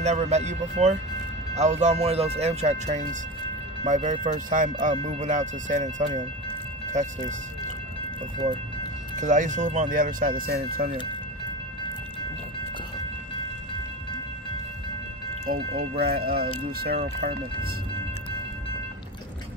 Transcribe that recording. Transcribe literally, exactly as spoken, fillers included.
Never met you before. I was on one of those Amtrak trains my very first time uh, moving out to San Antonio, Texas before. Because I used to live on the other side of San Antonio. O over at uh, Lucero Apartments.